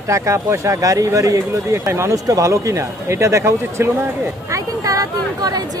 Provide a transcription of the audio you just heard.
টাকা পয়সা, গাড়ি বাড়ি এগুলো দিয়ে মানুষটা ভালো কিনা এটা দেখা উচিত ছিল না আগে? I think তারা থিঙ্ক করে যে।